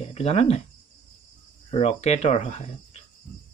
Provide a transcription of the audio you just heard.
এইটো জানা নাই? ৰকেটৰ সহায়ত।